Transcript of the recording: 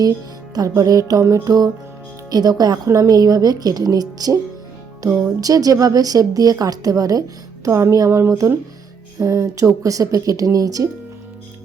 তারপরে টমেটো, এ দেখো এখন আমি এইভাবে কেটে নিচ্ছি। তো যে যেভাবে শেপ দিয়ে কাটতে পারে, তো আমি আমার মতন চৌকো শেপে কেটে নিয়েছি।